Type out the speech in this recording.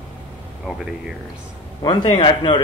over the years. One thing I've noticed.